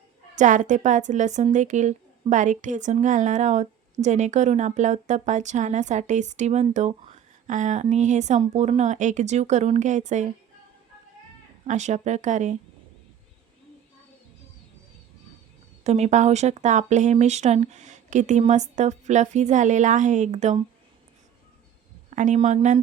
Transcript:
4 ते 5 लसूण देखील बारीक ठेचून घालणार आहोत, जेणेकरून आपला उत्तप्पा छान असा टेस्टी बनतो. आणि हे संपूर्ण एकजीव करून घ्यायचं आहे अशा प्रकारे. तुम्ही पाहू शकता आपले हे मिश्रण किती मस्त फ्लफी झालेलं आहे एकदम. आणि मग नंतर.